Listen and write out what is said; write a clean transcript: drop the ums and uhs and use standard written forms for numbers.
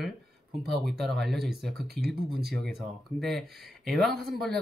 분포하고 있다라고 알려져 있어요. 극히 일부분 지역에서. 근데 애왕사슴벌레.